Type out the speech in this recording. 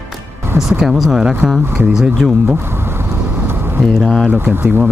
Este que vamos a ver acá, que dice Jumbo, era lo que antiguamente